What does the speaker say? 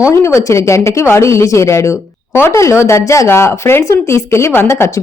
మోహిని వచ్చిన గంటకి వాడు ఇల్లు చేరాడు. హోటల్లో దర్జాగా ఫ్రెండ్స్ను తీసుకెళ్లి 100 ఖర్చు.